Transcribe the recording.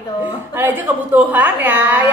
Ada aja kebutuhan ya.